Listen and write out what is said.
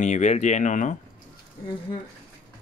Nivel lleno, ¿no? Ujú.